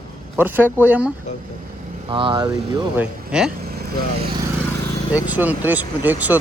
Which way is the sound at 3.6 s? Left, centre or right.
Right.